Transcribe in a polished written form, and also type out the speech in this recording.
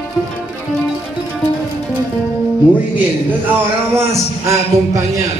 Muy bien, entonces ahora vamos a acompañar.